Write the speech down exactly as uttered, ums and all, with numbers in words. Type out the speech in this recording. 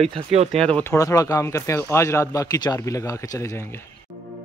थके होते हैं तो वो थोड़ा थोड़ा काम करते हैं, तो आज रात बाकी चार भी लगा के चले जाएंगे।